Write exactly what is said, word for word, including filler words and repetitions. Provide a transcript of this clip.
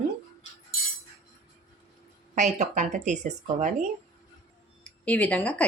పై తొక్కంతా తీసేసుకోవాలి. ఈ విధంగా.